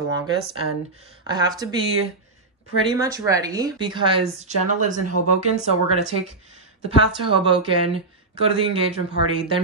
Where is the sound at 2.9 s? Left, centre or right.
Centre.